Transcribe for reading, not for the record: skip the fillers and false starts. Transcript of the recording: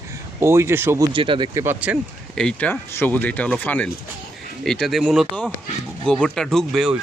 ওই যে সবুজ যেটা দেখতে পাচ্ছেন, এইটা সবুজ, এইটা হলো ফানেল। এইটা দিয়ে মূলত গোবরটা ঢুকবে। ওই।